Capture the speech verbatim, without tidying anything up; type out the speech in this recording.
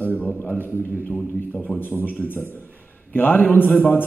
Wir werden alles Mögliche tun, dich da voll zu unterstützen. Gerade unsere Bad